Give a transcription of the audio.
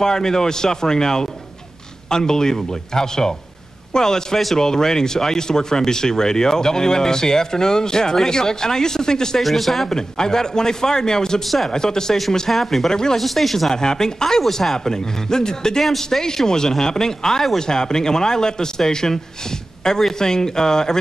Fired me, though, is suffering now unbelievably. How so? Well, let's face it, all the ratings. I used to work for NBC Radio. WNBC afternoons, yeah, 3 to 6? And I used to think the station was happening. When they fired me, I was upset. I thought the station was happening, but I realized the station's not happening. I was happening. The damn station wasn't happening. I was happening. And when I left the station, everything.